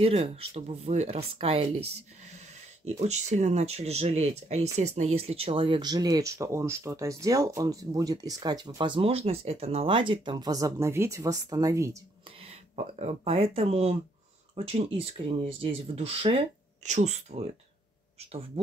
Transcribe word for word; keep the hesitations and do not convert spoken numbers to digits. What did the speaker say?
Чтобы вы раскаялись и очень сильно начали жалеть. А, естественно, если человек жалеет, что он что-то сделал, он будет искать возможность это наладить, там, возобновить, восстановить. Поэтому очень искренне здесь в душе чувствует, что в